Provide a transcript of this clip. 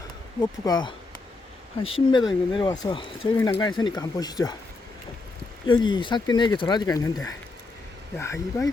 로프가 한 10m 정도 내려와서 절벽 난간에 서니까 한번 보시죠. 여기 삭대내기 도라지가 있는데, 야, 이 바위.